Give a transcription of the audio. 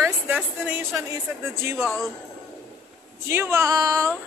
First destination is at the Jewel. Jewel!